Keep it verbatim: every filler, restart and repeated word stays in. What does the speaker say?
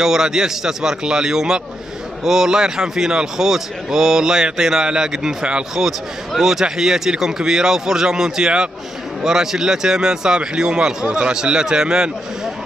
دورة ديال الشتا تبارك الله اليوم، والله يرحم فينا الخوت والله يعطينا على قد نفع الخوت. وتحياتي لكم كبيرة وفرجه ممتعة. وراه شلا ثمن صابح اليوم الخوت، راه شلا ثمن.